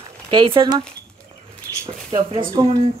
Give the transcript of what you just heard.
¿Qué dices, ma? Te ofrezco un